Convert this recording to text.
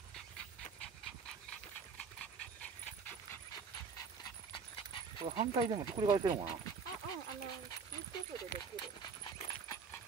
これ反対でもひっくり返せるのかな。あ、うん、YouTube でできる。